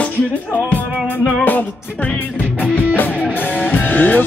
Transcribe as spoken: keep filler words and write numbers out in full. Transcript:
It's getting harder and harder to breathe. It's